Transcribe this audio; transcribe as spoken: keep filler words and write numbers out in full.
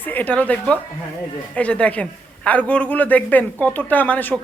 এটারও দেখবো। হ্যাঁ, এই যে। এই যে দেখেন, আর গরুগুলো দেখবেন কতটা মানে।